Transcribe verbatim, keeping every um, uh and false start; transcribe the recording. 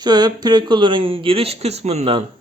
Şöyle precooler'ın giriş kısmından.